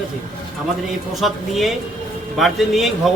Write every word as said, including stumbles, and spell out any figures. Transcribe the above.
আছে, আমাদের এই প্রসাদ নিয়ে বাড়িতে নিয়ে ভগবান।